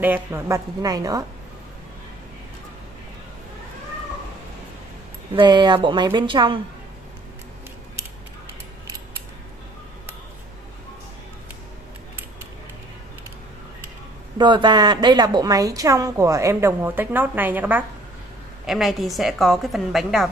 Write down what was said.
Đẹp nổi bật như thế này nữa. Về bộ máy bên trong. Rồi, và đây là bộ máy trong của em đồng hồ Technos này nha các bác. Em này thì sẽ có cái phần bánh đảo.